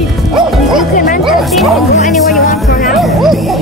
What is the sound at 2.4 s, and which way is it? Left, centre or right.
Speech, left.